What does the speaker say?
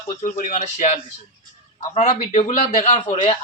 প্রচুর পরিমাণে শেয়ার দিছইন। আপনারা ভিডিওগুলা দেখার পরে।